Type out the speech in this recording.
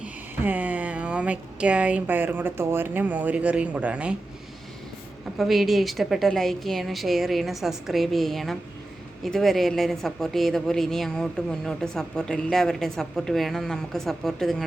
ഓമയ്ക്കായും പയറും കൂടെ തോരനും മോരുകറിയും കൂടാണേ. അപ്പോൾ വീഡിയോ ഇഷ്ടപ്പെട്ട ലൈക്ക് ചെയ്യണം, ഷെയർ ചെയ്യണം, സബ്സ്ക്രൈബ് ചെയ്യണം. ഇതുവരെ എല്ലാവരും സപ്പോർട്ട് ചെയ്ത പോലെ ഇനി അങ്ങോട്ട് മുന്നോട്ട് സപ്പോർട്ട്, എല്ലാവരുടെയും സപ്പോർട്ട് വേണം. നമുക്ക് സപ്പോർട്ട് നിങ്ങൾ.